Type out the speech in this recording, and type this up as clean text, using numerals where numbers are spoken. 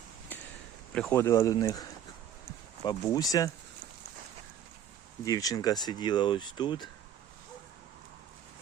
Приходила до них бабуся. Дівчинка сиділа ось тут.